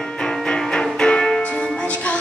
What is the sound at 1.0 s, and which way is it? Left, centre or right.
Music, centre.